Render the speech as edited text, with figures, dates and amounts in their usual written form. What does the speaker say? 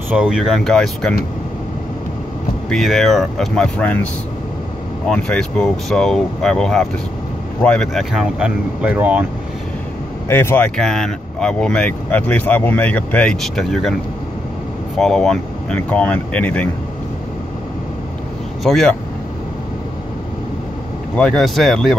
So you guys can be there as my friends on Facebook. So I will have this private account, and later on, if I can, I will make, at least I will make a page that you can follow on and comment anything. So yeah, like I said, leave